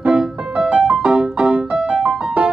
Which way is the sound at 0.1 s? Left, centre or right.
Centre.